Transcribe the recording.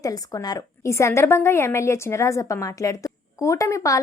తెలుసుకున్నారు. ఈ సందర్భంగా ఎమ్మెల్యే చినరాజప్ప మాట్లాడుతూ కూటమి పాలన.